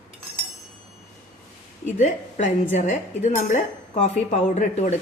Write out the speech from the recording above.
ഇത് പ്ലഞ്ചർ. ഇത് നമ്മൾ കോഫി പൗഡർ ഇട്ട് കൊടുക്കുക.